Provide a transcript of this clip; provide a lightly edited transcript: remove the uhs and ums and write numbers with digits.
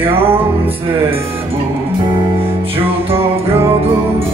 Chmur wśród ogrodu.